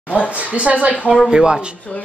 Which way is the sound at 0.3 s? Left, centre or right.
Right.